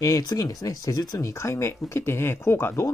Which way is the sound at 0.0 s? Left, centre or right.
Left.